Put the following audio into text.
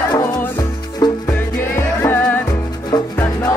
Uns begegnen, dann.